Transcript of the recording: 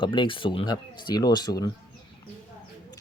กับเลข0ครับ 0 0